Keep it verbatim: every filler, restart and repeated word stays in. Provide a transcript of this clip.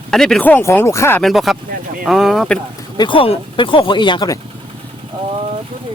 อันนี้เป็นโค้งของลูกค้าแม่นบ่ครับอ๋อเป็นเป็นโค้งเป็นโค้งของอีหยังครับเนี่ย เอ่อตัวนี้